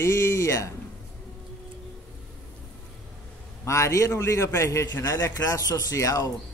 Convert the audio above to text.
Maria. Maria não liga pra gente não, ela é classe social.